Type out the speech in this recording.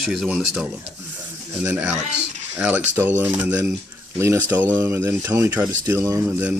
She's the one that stole them. And then Alex. Alex stole them, and then Lena stole them, and then Tony tried to steal them, and then